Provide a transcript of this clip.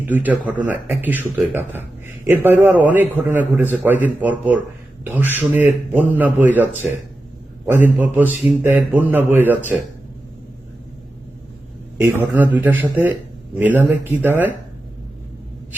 দুইটা ঘটনা একই সুতোয় গাঁথা। এর বাইরেও আরো অনেক ঘটনা ঘটেছে। কয়েকদিন পর পর ধর্ষণের বন্যা বয়ে যাচ্ছে, কয়েকদিন পর পর ছিনতাইয়ের বন্যা বয়ে যাচ্ছে। এই ঘটনা দুইটার সাথে মেলালে কি দাঁড়ায়?